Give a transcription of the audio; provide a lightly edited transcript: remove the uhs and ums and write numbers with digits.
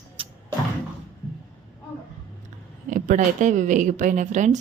ఇప్పుడైతే ఇవి వేగిపోయినాయి ఫ్రెండ్స్.